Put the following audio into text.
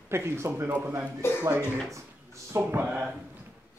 Picking something up and then displaying it somewhere.